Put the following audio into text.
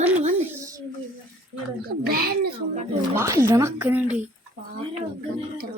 വന്ന് വന്ന്. ഇത് നക്കുന്നുണ്ട്.